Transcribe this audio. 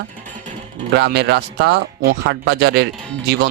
গ্রামের রাস্তা ও হাটবাজারের জীবন।